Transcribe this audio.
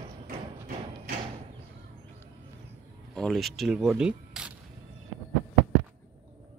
All steel body.